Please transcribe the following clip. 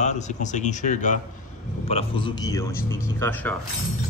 Você consegue enxergar o parafuso guia, onde tem que encaixar.